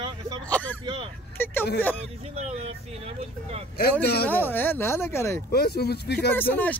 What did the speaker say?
Sabe o que é o pior? O que é o pior? É original, é assim, não é modificado. É original? É nada, cara. Poxa, modificado. Que personagem?